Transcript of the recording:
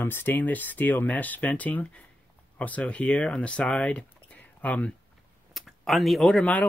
Stainless steel mesh venting also here on the side. On the older model,